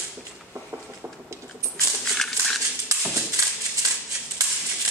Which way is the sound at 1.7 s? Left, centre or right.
Centre.